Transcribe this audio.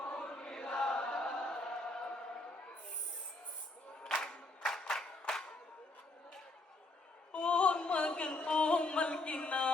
ഓർമ്മകൾ ഓമൽക്കിന.